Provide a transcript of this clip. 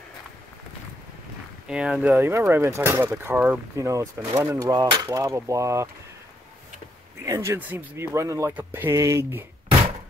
And you remember I've been talking about the carb, you know, it's been running rough, blah, blah, blah. The engine seems to be running like a pig.